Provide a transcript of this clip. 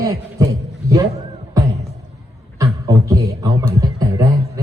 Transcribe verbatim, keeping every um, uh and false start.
กเจ็ดยกแปด อ่ะโอเค เอาใหม่ตั้งแต่แรกนะ